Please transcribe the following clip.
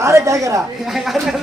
யாரை கேக்குறா?